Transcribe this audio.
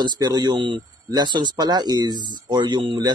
Pero yung lessons pala is, or yung